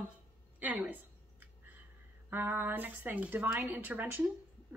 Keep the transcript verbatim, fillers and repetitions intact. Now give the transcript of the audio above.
Anyways, uh, next thing, Divine Intervention.